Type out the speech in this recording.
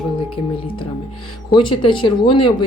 Великими літерами. Хочете червоний, оберіть.